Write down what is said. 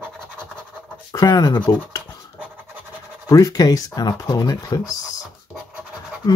Crown and a bolt. Briefcase and a pearl necklace.